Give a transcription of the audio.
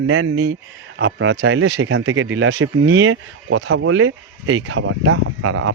নেননি, আপনারা চাইলে সেখান থেকে ডিলারশিপ নিয়ে কথা বলে এই খাবারটা আপনারা।